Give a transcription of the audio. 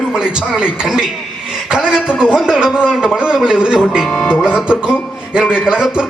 மலை சாரலை கண்டேன். கழகத்திற்கு உகந்த இடம்தான் என்று மனதளவில் உறுதி கொண்டேன். இந்த உலகத்திற்கும் என்னுடைய கழகத்திற்கும்.